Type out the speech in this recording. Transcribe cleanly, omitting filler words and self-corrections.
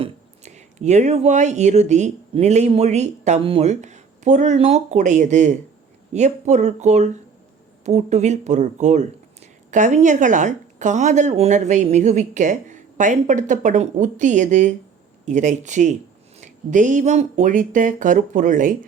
எழுவாய் இறுதி நிலைமொழி தம்முள் பொருள்நோக்குடையது எப்பொருள்கோள்? பூட்டுவில் பொருள்கோள். கவிஞர்களால் காதல் உணர்வை மிகுவிக்க பயன்படுத்தப்படும் உத்தி எது? இறைச்சி. தெய்வம் ஒழித்த கருப்பொருளை.